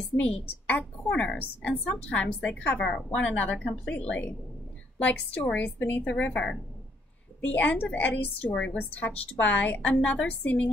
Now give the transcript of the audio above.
Meet at corners, and sometimes they cover one another completely, like stories beneath a river. The end of Eddie's story was touched by another seemingly.